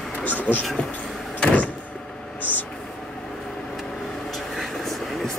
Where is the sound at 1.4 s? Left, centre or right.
Left.